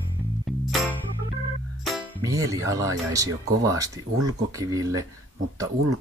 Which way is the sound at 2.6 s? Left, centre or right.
Centre.